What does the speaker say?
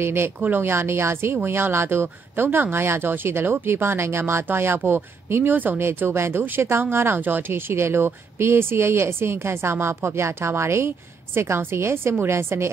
နဲ့ခိုလုံရာနေရာစီဝင်ရောက်လာသူ3500ကျော်ရှိသလို ပြည်ပနိုင်ငံမှာတွားရောက်ဖို့နည်းမျိုးစုံနဲ့ကြိုးပမ်းသူ85000ကျော်အထိရှိတယ်လို့ BACS ရဲ့အစီရင်ခံစာမှာဖော်ပြထားပါတယ်။ စစ်ကောင်စီရဲ့စစ်မှုထမ်းစနစ်